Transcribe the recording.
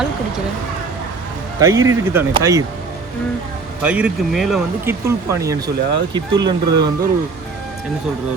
குடிக்கிறேன். தயிர் இருக்குது தானே, தயிர். தயிருக்கு மேலே வந்து கித்துல் பானின்னு சொல்லி, அதாவது கித்துல்ன்றது வந்து ஒரு என்ன சொல்கிறது,